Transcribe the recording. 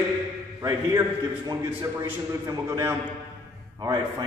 Right here, give us one good separation, Luke, then we'll go down. All right,